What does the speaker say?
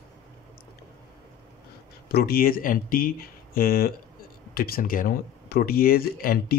Protease anti trypsin कह रहा हूँ, प्रोटीएज एंटी।